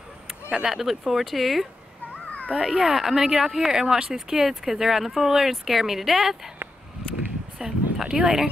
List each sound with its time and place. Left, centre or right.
0.3 s a sound: centre
0.7 s speech: centre
7.5 s speech: centre